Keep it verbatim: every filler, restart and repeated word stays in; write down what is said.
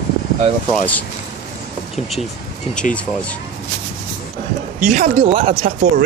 Uh, fries. Kimchi, kimchi fries. You have the light attack for a